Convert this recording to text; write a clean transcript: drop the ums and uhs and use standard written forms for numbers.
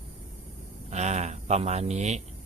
ประมาณนี้